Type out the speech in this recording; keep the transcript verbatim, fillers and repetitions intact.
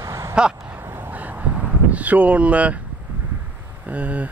Ha! Sean uh, uh,